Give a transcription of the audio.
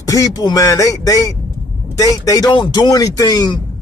People, man, they don't do anything.